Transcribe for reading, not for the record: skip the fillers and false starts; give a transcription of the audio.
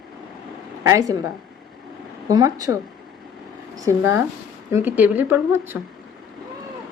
আয় Simba, ঘুমাচ্ছ? Simba, তুমি কি টেবিলের পর ঘুমাচ্ছ?